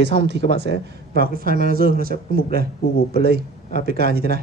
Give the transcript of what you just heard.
Xong thì các bạn sẽ vào cái file manager, nó sẽ có cái mục này Google Play APK như thế này.